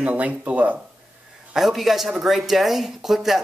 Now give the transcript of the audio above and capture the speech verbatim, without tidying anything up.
In the link below. I hope you guys have a great day. Click that